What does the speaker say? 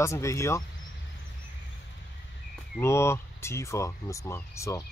Lassen wir hier. Nur tiefer müssen wir. So.